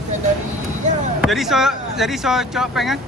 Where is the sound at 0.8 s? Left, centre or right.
Right.